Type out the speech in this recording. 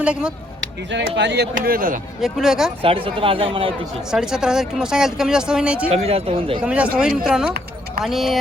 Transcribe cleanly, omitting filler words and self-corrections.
किंमत? तिचा काही पाली 1 किलो आहे दादा. 1 किलो आहे का? 17,500 म्हणा तिची. 17,500 किंमत सांगायला, कमी जास्त होईल याची? कमी जास्त होऊन जाईल. कमी जास्त होईल मित्रांनो. आणि.